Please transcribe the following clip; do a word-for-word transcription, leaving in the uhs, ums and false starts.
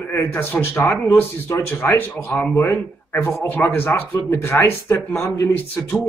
Dass von Staatenlos dieses Deutsche Reich auch haben wollen, einfach auch mal gesagt wird, mit Reichsdeppen haben wir nichts zu tun.